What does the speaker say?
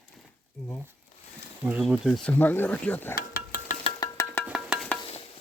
Ну. Може бути від сигнальної ракети.